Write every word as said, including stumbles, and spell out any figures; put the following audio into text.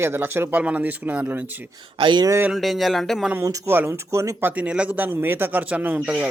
కదా లక్ష రూపాయలు మనం తీసుకున్న దాంట్లో నుంచి. ఆ ఇరవై వేలు ఉంటే ఏం చేయాలంటే మనం ఉంచుకోవాలి. ఉంచుకొని ప్రతి నెలకు దానికి మేత ఖర్చు అన్న ఉంటుంది కదా.